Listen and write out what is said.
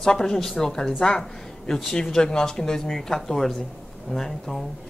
Só para a gente se localizar, eu tive o diagnóstico em 2014, né? Então,